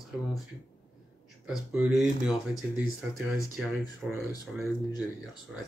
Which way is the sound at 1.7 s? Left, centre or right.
Centre.